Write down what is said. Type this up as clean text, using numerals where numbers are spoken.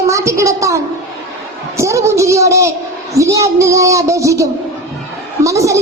മാറ്റിക്കിടത്താൻ ചെറുപുഞ്ചിരിയോടെ വിനയാന്വിതനായി അപേക്ഷിക്കും. മനസ്സലി.